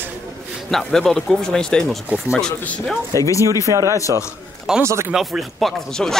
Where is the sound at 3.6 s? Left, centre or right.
Right.